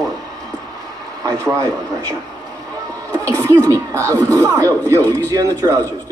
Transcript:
I thrive on pressure. Excuse me. Sorry. Yo, yo, easy on the trousers.